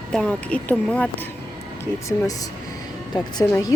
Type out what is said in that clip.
Так, і томат. Який це у нас? Так, це на.